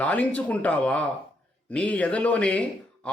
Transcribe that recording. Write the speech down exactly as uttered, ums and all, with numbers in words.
లాలించుకుంటావా? నీ ఎదలోనే.